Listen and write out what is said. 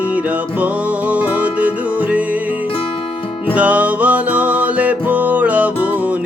নিরাপদ দূরে, দাবানলে পোড়াবো।